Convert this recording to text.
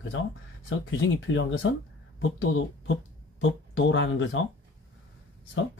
그죠? 그래서 규정이 필요한 것은 법도라는 거죠. 그래서.